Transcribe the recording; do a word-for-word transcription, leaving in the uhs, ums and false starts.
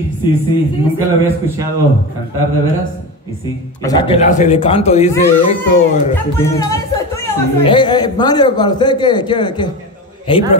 Sí, sí, nunca lo había escuchado cantar de veras. Y sí. O sea, que la hace de canto, dice Héctor. ¿Ya puedo grabar en su estudio? Sí. Eh, eh, Mario, para usted, ¿qué? ¿Qué? ¿Qué? Hey, pero